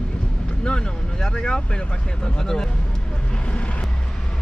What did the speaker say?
No, no, no ya regado, pero para que de pronto no se...